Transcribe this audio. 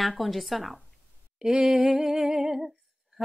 Na condicional. If.